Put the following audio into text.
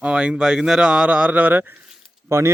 വൈകുന്നേരം 6, 6:30 വരെ പണി.